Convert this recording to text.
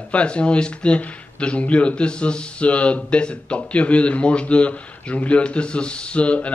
Това е все едно искате да жонглирате с 10 топки, а вие да не може да жонглирате с една.